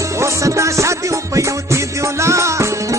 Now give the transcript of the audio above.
او سدا شاديون پيون ٿينديون لا.